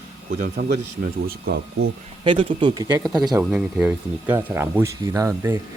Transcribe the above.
그 점 참고해 주시면 좋으실 것 같고, 헤드 쪽도 이렇게 깨끗하게 잘 운행이 되어 있으니까 잘 안 보이시긴 하는데.